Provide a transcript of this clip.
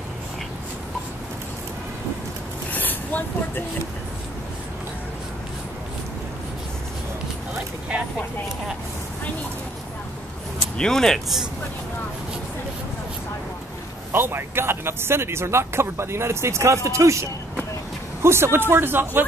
114. I like the cat. The cat. I need units out here. Units. Oh my God! And obscenities are not covered by the United States Constitution. Who said? Which word is what?